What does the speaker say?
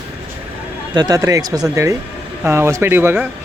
Dattatreya express ಅಂತೇಳಿ, ಹೊಸಪೇಟೆ ವಿಭಾಗ.